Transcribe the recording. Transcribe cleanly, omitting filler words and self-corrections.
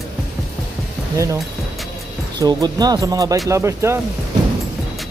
Yan oh. So good na sa mga bike lovers dyan.